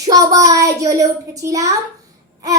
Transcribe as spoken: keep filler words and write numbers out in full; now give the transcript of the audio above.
সবাই জ্বলে উঠেছিলাম।